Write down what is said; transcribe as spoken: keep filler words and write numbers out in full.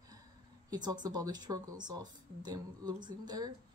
He talks about the struggles of them losing their.